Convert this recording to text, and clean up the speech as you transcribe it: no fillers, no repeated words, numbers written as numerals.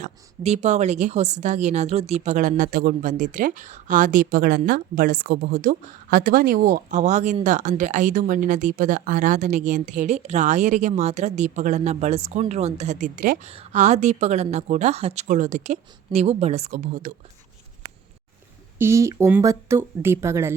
ದೀಪಾವಳಿಗೆ ಹೊಸದಾಗಿ ಏನಾದರೂ ದೀಪಗಳನ್ನು ತಗೊಂಡು ಬಂದಿದ್ದರೆ ಆ ದೀಪಗಳನ್ನು ಬಳಸ್ಕೋಬಹುದು. ಅಥವಾ ನೀವು ಅವಾಗಿಂದ ಅಂದರೆ 5 ಮಣ್ಣಿನ ದೀಪದ ಆರಾಧನೆಗೆ ಅಂತ ಹೇಳಿ ರಾಯರಿಗೆ ಮಾತ್ರ ದೀಪಗಳನ್ನು ಬಳಸ್ಕೊಂಡಿರುವಂತಹದ್ದಿದ್ದರೆ ಆ ದೀಪಗಳನ್ನು ಕೂಡ ಹಚ್ಕೊಳ್ಳೋದಕ್ಕೆ ನೀವು ಬಳಸ್ಕೋಬಹುದು. ಈ 9 ದೀಪಗಳಲ್ಲಿ.